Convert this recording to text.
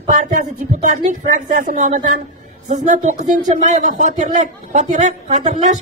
Partiyasi deputatlik fraksiyasi nomidan sizni 9-may va xotira qadrlash.